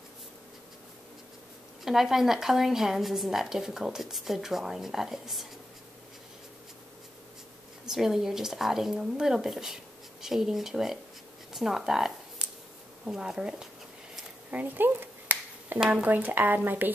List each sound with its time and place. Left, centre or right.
1.9 s a woman's voice: centre
7.8 s a woman's voice: centre
14.5 s finger snapping: right
15.9 s speech: right